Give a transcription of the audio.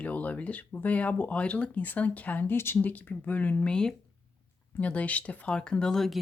Olabilir. Veya bu ayrılık insanın kendi içindeki bir bölünmeyi ya da işte farkındalığı.